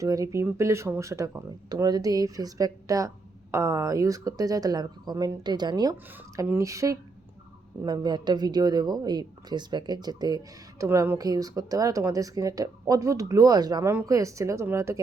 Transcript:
একটুখানি পিম্পলের সমস্যাটা কমে। তোমরা যদি এই ফেস প্যাকটা ইউজ করতে চাও তাহলে আমাকে কমেন্টে জানিও, আমি নিশ্চয়ই একটা ভিডিও দেবো এই ফেস প্যাকের, যাতে তোমরা মুখে ইউজ করতে পারো, তোমাদের স্কিনে একটা অদ্ভুত গ্লো আসবে। আমার মুখে এসেছিলো, তোমরা হয়তো।